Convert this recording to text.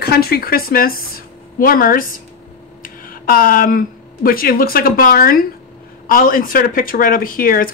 Country Christmas warmers, which it looks like a barn. I'll insert a picture right over here. It's